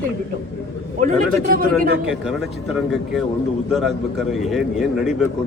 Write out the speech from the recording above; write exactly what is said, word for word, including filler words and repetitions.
ಹೇಳ್ಬಿಟ್ಟು ಒಳ್ಳೊಳ್ಳೆ ಕನ್ನಡ ಚಿತ್ರಗಳಿಗೆ ನಾವು ಚಿತ್ರರಂಗಕ್ಕೆ ಕನ್ನಡ ಚಿತ್ರರಂಗಕ್ಕೆ ಒಂದು ಉದ್ಧಾರ ಆಗ್ಬೇಕಾದ್ರೆ ಏನ್ ಏನ್ ನಡಿಬೇಕು.